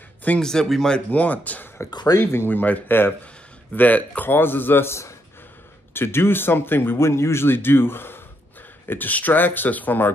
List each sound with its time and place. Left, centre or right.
0.4 s speech: centre
1.1 s a man's voice: left
1.9 s speech: left
2.1 s a man's voice: left